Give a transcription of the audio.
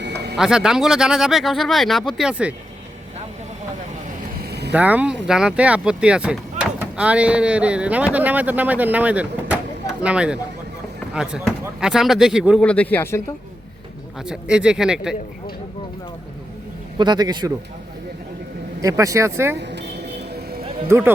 আচ্ছা, দামগুলো জানা যাবে কাউসার ভাই, না আপত্তি আছে? দাম জানাতে আপত্তি আছে। আরে রে রে রে, নামাই দেন, নামাই দেন, নামাই দেন, নামাই দেন, নামাই দেন। আচ্ছা আচ্ছা, আমরা দেখি গরুগুলো দেখি, আসেন তো। আচ্ছা, এই যে এখানে একটা, কোথা থেকে শুরু? এ পাশে আছে দুটো।